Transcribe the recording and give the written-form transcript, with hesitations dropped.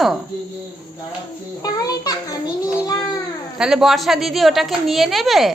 তাহলে এটা আমি নিলাম। তাহলে বর্ষা দিদি ওটাকে নিয়ে নেবে।